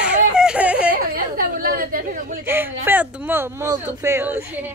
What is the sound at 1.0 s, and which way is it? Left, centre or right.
Speech, right.